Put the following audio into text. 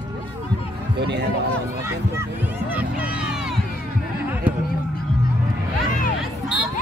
Doni.